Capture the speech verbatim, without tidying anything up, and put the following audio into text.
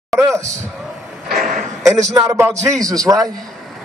us. And it's not about Jesus, right?